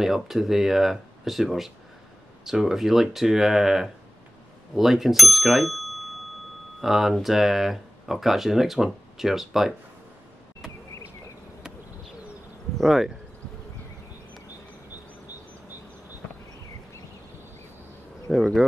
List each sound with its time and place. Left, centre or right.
0.0 s speech: centre
12.7 s speech: centre
18.3 s speech: centre